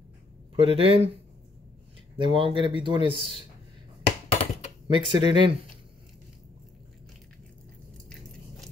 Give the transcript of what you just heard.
Put it in. Then what I'm going to be doing is mixing it in.